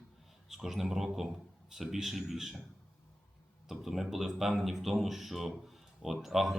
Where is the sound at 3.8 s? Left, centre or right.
Centre.